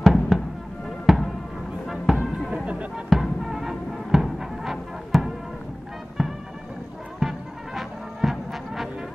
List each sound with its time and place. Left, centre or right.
0.0 s fireworks: centre
1.0 s music: centre
2.5 s music: centre
3.1 s music: centre